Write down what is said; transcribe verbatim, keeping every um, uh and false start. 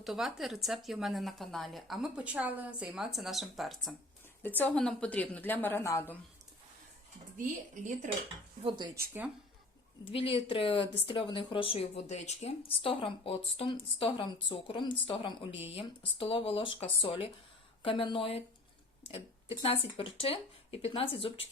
Готувати рецепт є в мене на каналі, а ми почали займатися нашим перцем. Для цього нам потрібно для маринаду два літри водички, два літри дистильованої хорошої водички, сто грам оцту, сто грам цукру, сто грам олії, столова ложка солі кам'яної, п'ятнадцять перчин і п'ятнадцять зубчиків.